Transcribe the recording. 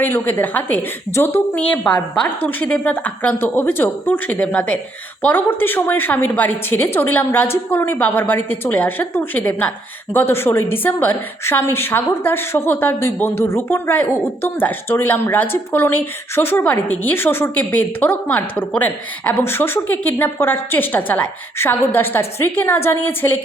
লোকেদের হাতে যৌতুক নিয়ে বারবার তুলসী দেবনাথ আক্রান্ত অভিযোগ তুলসী দেবনাথের। পরবর্তী সময়ে স্বামীর বাড়ি ছেড়ে চড়িলাম রাজীব কলোনি বাবার বাড়িতে চলে আসেন তুলসী দেবনাথ। গত 16ই ডিসেম্বর স্বামী সাগর দাস সহ তার দুই বন্ধু রূপন রায় ও উত্তম দাস চড়িলাম রাজীব কলোনি শ্বশুর বাড়িতে গিয়ে শ্বশুরকে বেধড়ক মারধর করেন এবং শ্বশুরকে কিডন্যাপ করার চেষ্টা চালায়। সাগর দাস তার স্ত্রীকে না জানিয়ে ছেলেকে